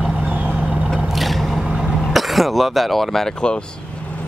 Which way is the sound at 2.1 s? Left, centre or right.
Centre.